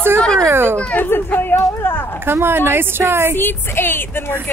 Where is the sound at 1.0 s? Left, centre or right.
Left.